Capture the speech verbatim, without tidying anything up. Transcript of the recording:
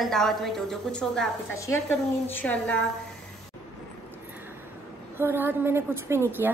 दावत में जो जो कुछ होगा आपके साथ शेयर करूँगी इंशाल्लाह। और आज मैंने कुछ भी नहीं किया।